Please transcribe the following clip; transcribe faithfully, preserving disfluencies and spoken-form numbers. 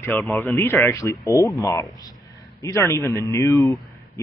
Detailed models, and these are actually old models. These aren't even the new, you